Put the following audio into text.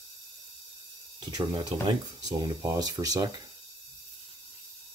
To trim that to length, so I'm going to pause for a sec.